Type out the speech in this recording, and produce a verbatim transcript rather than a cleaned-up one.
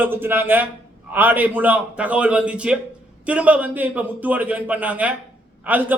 குத்துனாங்க, ஆடை மூலம் தகவல் வந்துச்சு. திரும்ப வந்து இப்ப முத்துவோட ஜாயின் பண்ணாங்க. அதுக்கு.